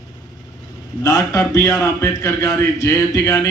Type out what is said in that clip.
Doctor BR Ambedkar గారి జయంతి కానీ.